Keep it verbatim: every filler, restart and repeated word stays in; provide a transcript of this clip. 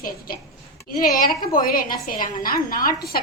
சேர்த்துட்டேன். இதில் இறக்க போயில என்ன செய்கிறாங்கன்னா, நாட்டு சர்க்கரை.